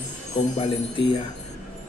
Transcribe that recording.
Con valentía.